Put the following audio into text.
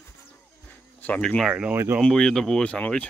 Nosso amigo Nardão aí deu uma moída boa essa noite.